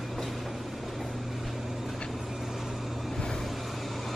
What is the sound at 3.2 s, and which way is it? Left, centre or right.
Vehicle, centre.